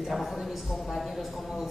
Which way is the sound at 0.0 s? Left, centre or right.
Centre.